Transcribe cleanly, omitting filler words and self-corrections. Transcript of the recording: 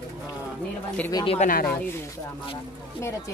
फिर वीडियो बना रहे हो। रूप है हमारा। मेरे।